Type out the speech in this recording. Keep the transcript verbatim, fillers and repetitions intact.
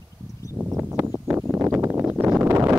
(no speech)